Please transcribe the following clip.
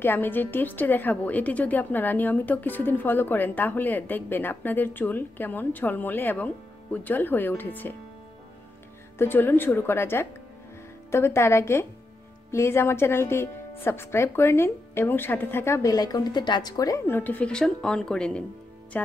আমি যে টিপসটি দেখাবো, এটি যদি আপনারা নিয়মিত কিছুদিন ফলো করেন তাহলে দেখবেন আপনাদের চুল কেমন ঝলমলে এবং উজ্জ্বল হয়ে উঠেছে। তো চলুন শুরু করা যাক। তবে তার আগে প্লিজ আমার চ্যানেলটি সাবস্ক্রাইব করে নিন এবং সাথে থাকা বেল আইকনটিতে টাচ করে নোটিফিকেশন অন করে নিন।